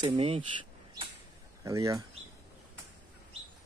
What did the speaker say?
Semente. Ali, ó.